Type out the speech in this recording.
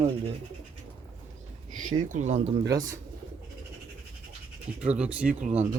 Öldü. Şeyi kullandım biraz. Hiprodoksiyi kullandım.